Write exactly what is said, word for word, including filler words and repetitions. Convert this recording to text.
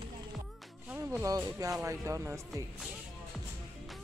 Comment below if y'all like donut sticks.